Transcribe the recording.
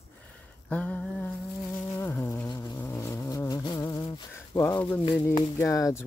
While the many gods